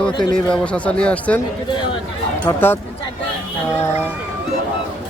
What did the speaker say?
তিনি ব্যবসা চালিয়ে আসছেন। অর্থাৎ।